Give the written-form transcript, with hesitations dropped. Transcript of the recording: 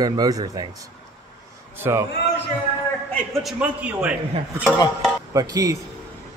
Doing Moser things. So. Mosier! Hey, put your monkey away. But Keith.